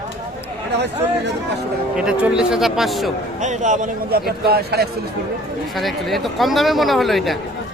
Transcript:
এটা হয় 40,500 টাকা। এটা 40,500। হ্যাঁ, এটা আমাদের মধ্যে আপনার প্রায় 41.5 পড়বে। 41.5। এটা তো কম দামে মনে হলো এটা।